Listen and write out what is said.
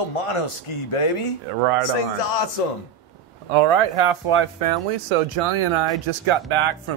Monoski, baby. Right on. Thing's awesome. All right, Half-Life family. So Johnny and I just got back from